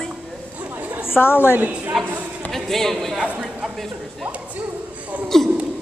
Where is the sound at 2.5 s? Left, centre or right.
Centre.